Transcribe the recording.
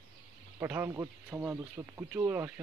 པ་ཐན་ཀོཊ་ཚང་མ་འདུག་སྤ་ཀུ་ཅོ་རང་།